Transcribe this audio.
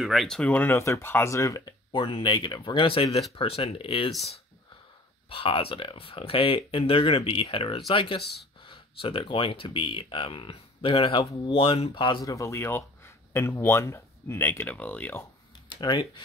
Right? So we want to know if they're positive or negative. We're going to say this person is positive, okay? And they're going to be heterozygous. So they're going to be, they're going to have one positive allele and one negative allele, all right?